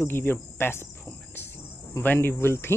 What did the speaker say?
To give your best performance. When you will think.